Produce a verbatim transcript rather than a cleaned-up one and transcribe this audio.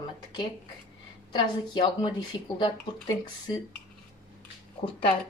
De queque. Traz aqui alguma dificuldade porque tem que se cortar.